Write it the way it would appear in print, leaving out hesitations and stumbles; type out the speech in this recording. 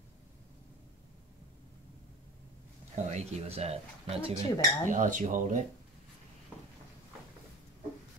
How achy was that? Not too bad. Yeah, I'll let you hold it.